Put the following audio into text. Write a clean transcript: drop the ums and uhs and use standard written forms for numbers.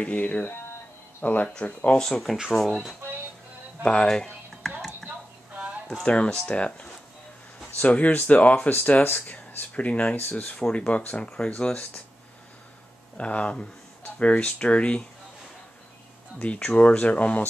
Radiator electric, also controlled by the thermostat. So here's the office desk. It's pretty nice. It's 40 bucks on Craigslist. It's very sturdy. The drawers are almost